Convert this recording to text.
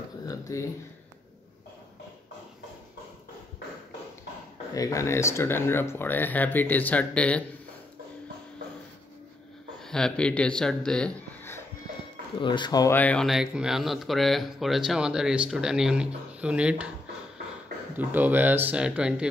প্রজাতি। এখানে স্টুডেন্টরা পড়ে। Happy teacher day, happy teacher day. তো সবাই অনেক মেহনত করে করেছে আমাদের স্টুডেন্ট ইউনিট। দুটো ব্যাচ 20।